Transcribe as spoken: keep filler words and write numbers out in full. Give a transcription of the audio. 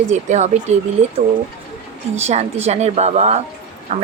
যেতে হবে টেবিলে। তো তিশান, তিশানের বাবা। আমরা।